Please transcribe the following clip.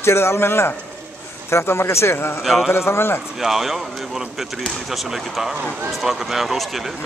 Gerðu það almennilega. 13 marka sigur, það er að teljast almennilegt. Já, við vorum betri í þessum leik í dag og strákarnir eiga hrós skilið.